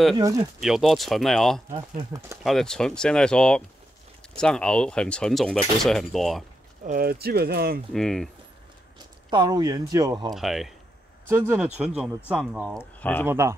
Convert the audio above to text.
有多纯的哦？它的纯现在说藏獒很纯种的不是很多啊。基本上，大陆研究哈，真正的纯种的藏獒没这么大。